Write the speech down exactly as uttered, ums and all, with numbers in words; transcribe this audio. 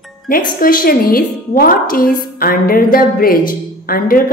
Next question is, what is under the bridge? Under.